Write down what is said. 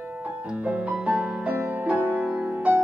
(no speech)